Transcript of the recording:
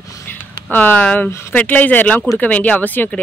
ஃபெர்டிலைசர்லாம் கொடுக்க வேண்டிய அவசியம் கிடையாது.